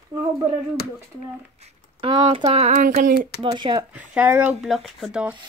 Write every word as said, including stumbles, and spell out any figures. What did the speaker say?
Jag har bara Roblox tyvärr. Ja, så han kan bara köra, köra Roblox på datorn.